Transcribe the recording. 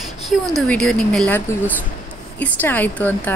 ಈ ಒಂದು ವಿಡಿಯೋ ನಿಮ್ಮೆಲ್ಲರಿಗೂ ಇಷ್ಟ ಆಯಿತು ಅಂತ.